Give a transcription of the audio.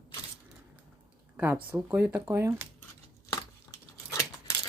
Капсулкою такою.